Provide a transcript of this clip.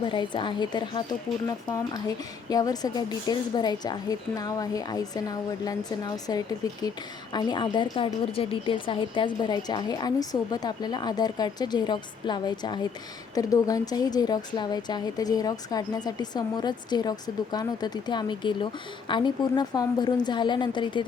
भरायचा आहे. तर हा तो पूर्ण फॉर्म आहे. यावर सगळ्या डिटेल्स भरायच्या आहेत. नाव आहे, आईचं नाव, वडिलांचं नाव, सर्टिफिकेट आणि आधार कार्डवर ज्या डिटेल्स आहेत त्याच भरायच्या आहे आणि सोबत आपल्याला आधार कार्डच्या झेरॉक्स लावायच्या आहेत. तर दोघांच्याही झेरॉक्स लावायच्या आहेत. तर झेरॉक्स काढण्यासाठी समोरच झेरॉक्सचं दुकान होतं, तिथे आम्ही गेलो आणि पूर्ण फॉर्म भरून झाल्यानंतर इथे.